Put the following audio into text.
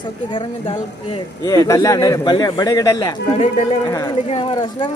सबके घर में दाल ये डल्ला बल्ले बड़े के डल्ला बड़े डल्ले, लेकिन हमारा असलम।